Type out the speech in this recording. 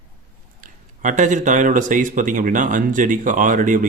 Attach டாய்லெட்டோட size பார்த்திங்க அப்படின்னா 5 அடிக்கு 6 அடி.